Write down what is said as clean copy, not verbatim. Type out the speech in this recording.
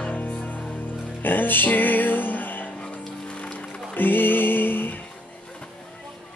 And she'll be.